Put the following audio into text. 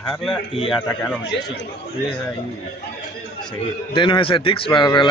Bajarla y atacar los 800. Y desde ahí seguir. Denos ese tips para regalar.